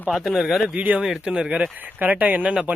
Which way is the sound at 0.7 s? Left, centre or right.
Right.